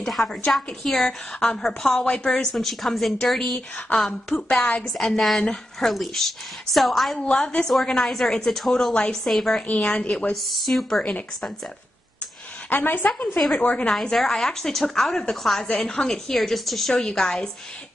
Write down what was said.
To have her jacket here, her paw wipers when she comes in dirty, poop bags, and then her leash. So I love this organizer. It's a total lifesaver, and it was super inexpensive. And my second favorite organizer, I actually took out of the closet and hung it here just to show you guys.